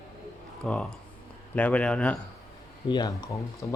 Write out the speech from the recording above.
ก็ แล้วไปแล้วนะฮะทุกอย่างของสมบัติ